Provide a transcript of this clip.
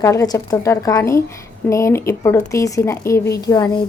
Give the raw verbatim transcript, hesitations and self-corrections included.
రకాలుగా చెప్తుంటారు. కానీ నేను ఇప్పుడు తీసిన ఈ వీడియో అనేది.